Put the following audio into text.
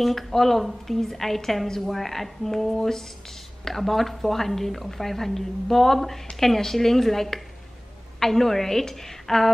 Think all of these items were at most about 400 or 500 bob Kenya shillings. Like, I know, right?